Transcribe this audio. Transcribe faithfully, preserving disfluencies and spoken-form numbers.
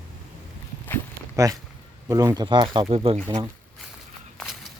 ไป บลุงจะพาเขาไปเบิ่งพี่น้อง